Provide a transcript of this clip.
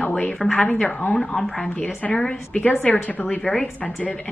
Away from having their own on-prem data centers because they are typically very expensive and